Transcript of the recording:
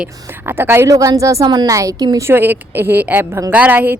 आता काही लोकांचं असं म्हणणं आहे की मिशो एक हे ॲप भंगार आहे.